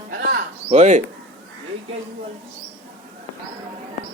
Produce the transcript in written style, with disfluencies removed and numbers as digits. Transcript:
ఓయ్.